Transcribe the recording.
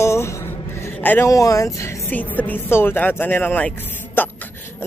I don't want seats to be sold out and then I'm like stuck.